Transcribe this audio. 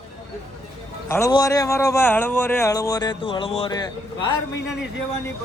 હળવો રે મારો ભાઈ, હળવો રે, હળવો રે, તું હળવો રે. 12 મહિનાની સેવાની.